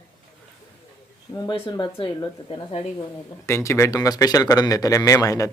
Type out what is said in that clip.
मुंबईसून भाचो yellow तर त्यांना साडी घेऊन येलो. त्यांची भेट तुमका स्पेशल करून देतले मे महिन्यात.